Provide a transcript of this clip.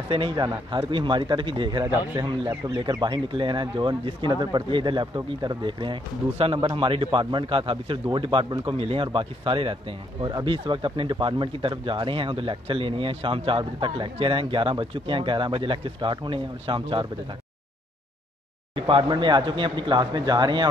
ऐसे नहीं जाना। हर कोई हमारी तरफ ही देख रहा है। जब से हम लैपटॉप लेकर बाहर निकले हैं ना, जो जिसकी नज़र पड़ती है इधर लैपटॉप की तरफ देख रहे हैं। दूसरा नंबर हमारे डिपार्टमेंट का था, अभी सिर्फ 2 डिपार्टमेंट को मिले हैं और बाकी सारे रहते हैं। और अभी इस वक्त अपने डिपार्टमेंट की तरफ जा रहे हैं, उधर लेक्चर लेने हैं। शाम 4 बजे तक लेक्चर हैं, 11 बज चुके हैं, 11 बजे लेक्चर स्टार्ट होने हैं और शाम 4 बजे तक। डिपार्टमेंट में आ चुके हैं, अपनी क्लास में जा रहे हैं।